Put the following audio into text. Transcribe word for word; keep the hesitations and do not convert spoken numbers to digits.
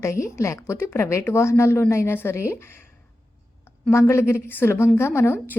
ఉంటాయి. లేకపోతే ప్రైవేట్ వాహనాల్లోనైనా సరే మంగళగిరికి సులభంగా మనం.